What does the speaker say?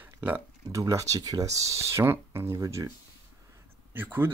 La double articulation au niveau du coude.